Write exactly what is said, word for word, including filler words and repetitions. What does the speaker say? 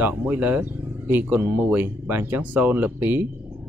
ដកមួយលើពីរគុណមួយបាទអញ្ចឹងសូន្យលើពីរ។